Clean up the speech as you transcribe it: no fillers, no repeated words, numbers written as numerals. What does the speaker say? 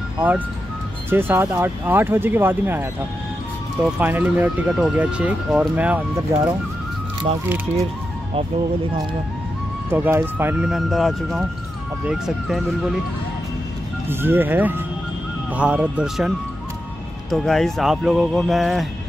8, 6, 7, 8 बजे के बाद ही मैं आया था। तो फाइनली मेरा टिकट हो गया चेक और मैं अंदर जा रहा हूँ, बाकी फिर आप लोगों को दिखाऊंगा। तो गाइस फाइनली मैं अंदर आ चुका हूँ, आप देख सकते हैं बिल्कुल ही ये है भारत दर्शन। तो गाइस आप लोगों को मैं